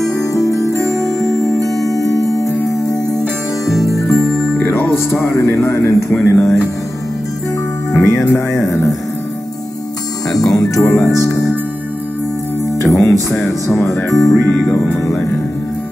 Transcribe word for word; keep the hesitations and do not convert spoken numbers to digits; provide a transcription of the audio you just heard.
It all started in nineteen twenty-nine. Me and Diana had gone to Alaska to homestead some of that free government land.